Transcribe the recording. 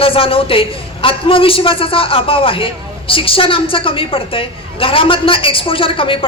जाणवते, आत्मविश्वासाचा अभाव आहे, शिक्षण आमचं कमी पडतंय, घरामधनं एक्सपोजर कमी.